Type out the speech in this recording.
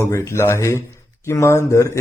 भेटला आहे. किमान दर.